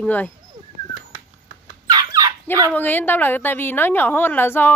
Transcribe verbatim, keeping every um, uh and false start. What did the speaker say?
Người. Nhưng mà mọi người yên tâm là tại vì nó nhỏ hơn là do.